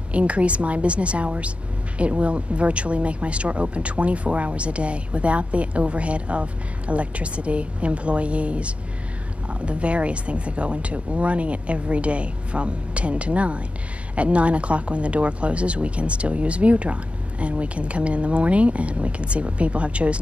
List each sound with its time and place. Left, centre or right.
0.1 s speech: right